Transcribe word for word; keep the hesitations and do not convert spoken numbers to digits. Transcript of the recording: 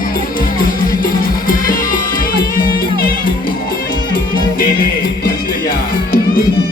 เนเน่พัชรยา